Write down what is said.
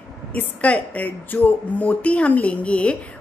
इसका जो मोती हम लेंगे।